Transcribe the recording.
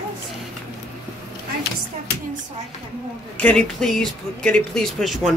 I just stepped in so I can hold it. Can you please push one?